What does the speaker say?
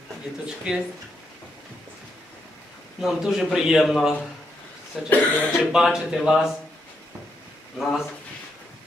Діточки. Нам дуже приємно, все чесно, бачити вас, нас.